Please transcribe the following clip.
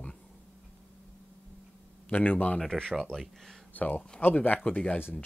new monitor shortly. So I'll be back with you guys in